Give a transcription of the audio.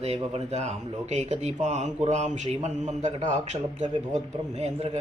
దేవ వనితాం లోకైకదీపాంకురాం శ్రీమన్మందకటాక్షలబ్ధ విభోద్బ్రహ్మేంద్ర.